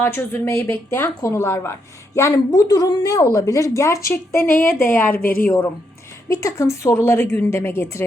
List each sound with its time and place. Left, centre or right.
0.0 s speech: left
6.2 s speech: left